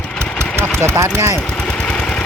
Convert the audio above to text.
สตาร์ทง่าย